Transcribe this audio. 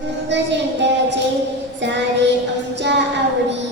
रंग झेंड्याचे सारे आमच्या आवडी.